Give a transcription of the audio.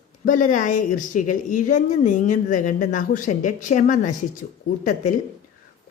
ദുർബലരായ ഋഷികൾ ഇഴഞ്ഞു നീങ്ങുന്നത് കണ്ട് നഹുഷന്റെ ക്ഷമ നശിച്ചു. കൂട്ടത്തിൽ